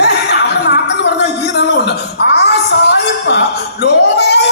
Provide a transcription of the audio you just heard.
അവിടെ നാക്കെന്ന് പറഞ്ഞാൽ ഈ നീളമുണ്ട്. ആ സായിപ്പ് ലോക.